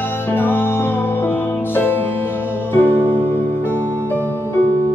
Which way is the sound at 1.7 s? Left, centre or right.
Left.